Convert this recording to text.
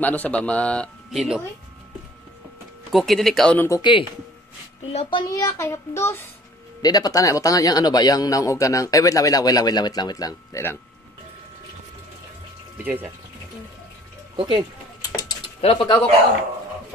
Maano sa ba mahilo. Cookie dili kaonon cookie. Pila pa niya kay hapdos. Di dapat ana butangan yang ano ba yang naong og kanang ay wait lang, wait lang, wait lang, wait lang, wait lang, wait lang. Di lang. Video siya. Cookie. Pero pag ako ka.